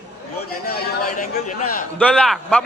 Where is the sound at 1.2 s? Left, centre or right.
Left.